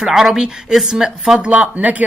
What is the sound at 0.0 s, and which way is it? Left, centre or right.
Speech, centre.